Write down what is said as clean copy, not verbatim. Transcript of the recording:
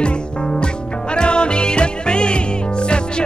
I don't need a thing except your